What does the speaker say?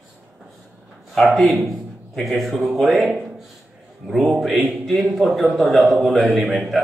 13 থেকে শুরু করে গ্রুপ 18 পর্যন্ত যতগুলো এলিমেন্ট।